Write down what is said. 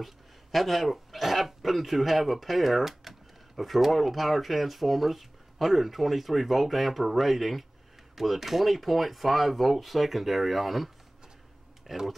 Happened to have a pair of toroidal power transformers, 123 volt ampere rating, with a 20.5 volt secondary on them, and with